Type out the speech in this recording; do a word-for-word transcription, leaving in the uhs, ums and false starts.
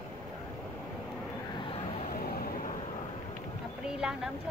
អាព្រីឡើងដើមឈើ។